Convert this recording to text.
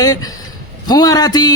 ફુવારાથી.